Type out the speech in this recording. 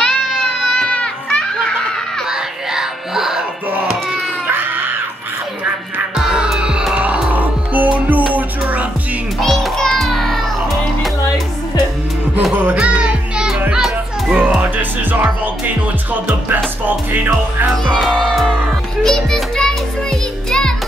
Oh no, it's erupting! Baby likes it. Oh, this is our volcano. It's called the best volcano ever! Eat this dinosaur, you dead.